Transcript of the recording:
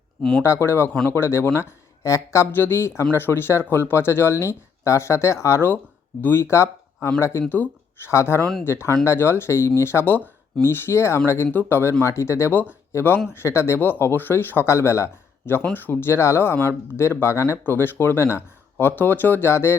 মোটা করে বা ঘন করে দেবো না। 1 কাপ যদি আমরা সরিষার খোল পচা জল নিই, তার সাথে আরও 2 কাপ আমরা কিন্তু সাধারণ যে ঠান্ডা জল সেই মেশাবো। মিশিয়ে আমরা কিন্তু টবের মাটিতে দেব এবং সেটা দেব অবশ্যই সকালবেলা, যখন সূর্যের আলো আমাদের বাগানে প্রবেশ করবে না। অথচ যাদের